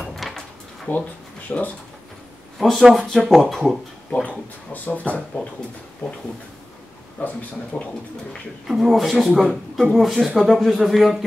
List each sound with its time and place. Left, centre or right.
0.0 s drawer open or close: centre
0.9 s speech: left
2.6 s speech: centre
4.1 s speech: left
7.2 s speech: left
7.7 s speech: centre
8.6 s speech: centre